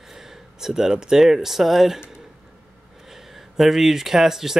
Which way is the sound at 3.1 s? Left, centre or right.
Centre.